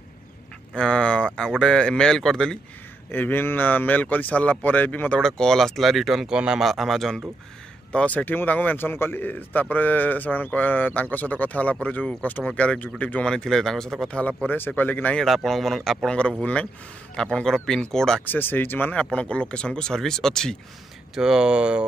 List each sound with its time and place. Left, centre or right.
0.7 s speech: centre
3.1 s a man's voice: left
5.2 s speech: centre
6.3 s speech: right
6.6 s speech: centre
7.9 s a man's voice: left
8.7 s a man's voice: left
13.2 s speech: centre
14.8 s a man's voice: left
15.2 s speech: centre
16.1 s speech: centre
18.2 s a man's voice: left
19.1 s speech: left
21.1 s speech: centre